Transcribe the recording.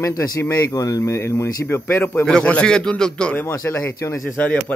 En sí médico en el municipio, pero podemos Pero consíguete un doctor. Podemos hacer la gestión necesaria para.